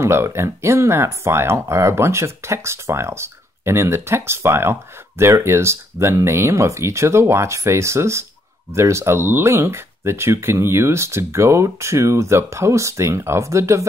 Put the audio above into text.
And in that file are a bunch of text files. And in the text file, there is the name of each of the watch faces. There's a link that you can use to go to the posting of the